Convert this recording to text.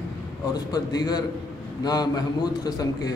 और उस पर दीगर नामहमूद किस्म के।